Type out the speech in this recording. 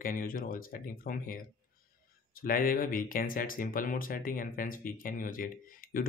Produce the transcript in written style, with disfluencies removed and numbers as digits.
Can use your all setting from here. So like that we can set simple mode setting, and friends, we can use it. You